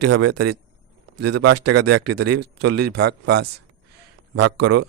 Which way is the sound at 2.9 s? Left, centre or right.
Right.